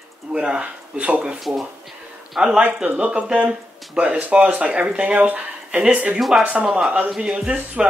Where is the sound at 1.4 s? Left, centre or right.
Centre.